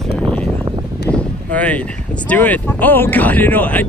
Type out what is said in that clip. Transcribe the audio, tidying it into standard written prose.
All right, let's do it. Oh God, you know, I